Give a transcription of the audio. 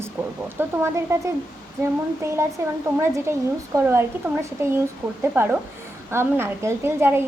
করব। তো তোমাদের কাছে যেমন তেল আছে, মানে তোমরা যেটা ইউজ করো আর কি, তোমরা সেটা ইউজ করতে পারো। নারকেল তেল যারা।